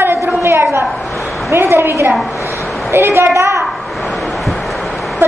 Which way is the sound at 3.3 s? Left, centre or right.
Right.